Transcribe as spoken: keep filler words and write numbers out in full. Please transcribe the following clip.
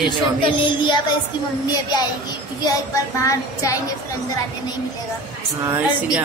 T shirt तो ले लिया, पर इसकी मम्मी अभी आएगी, क्योंकि एक बार बाहर जाएंगे फिर अंदर आने नहीं मिलेगा। हाँ, इसीलिए।